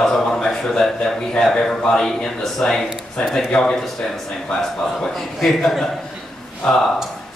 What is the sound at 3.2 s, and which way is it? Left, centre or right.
Speech, left.